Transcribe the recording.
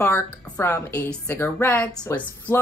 Spark from a cigarette was flung.